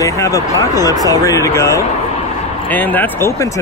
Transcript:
They have Apocalypse all ready to go, and that's open tonight.